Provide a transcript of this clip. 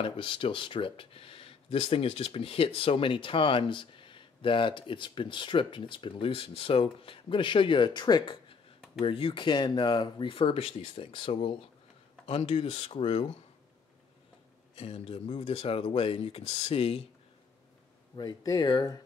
It was still stripped. This thing has just been hit so many times that it's been stripped and it's been loosened. So I'm going to show you a trick where you can refurbish these things. So we'll undo the screw and move this out of the way, and you can see right there.